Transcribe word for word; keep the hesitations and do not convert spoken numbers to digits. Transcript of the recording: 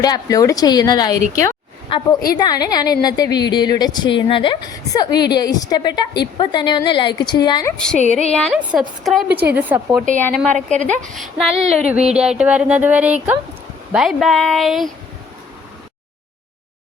Upload ചെയ്യുന്നതായിരിക്കും. അപ്പോൾ ഇതാണ് ഞാൻ ഇന്നത്തെ വീഡിയോയിലൂടെ ചെയ്യുന്നത്. സോ വീഡിയോ ഇഷ്ടപ്പെട്ട ഇപ്പോൾ തന്നെ ഒന്ന് ലൈക്ക് ചെയ്യാനും ഷെയർ ചെയ്യാനും സബ്സ്ക്രൈബ് ചെയ്ത് സപ്പോർട്ട് ചെയ്യാനും മറക്കരുത്. നല്ലൊരു വീഡിയോ ആയിട്ട് വരുന്നത് വരേക്കും ബൈ ബൈ.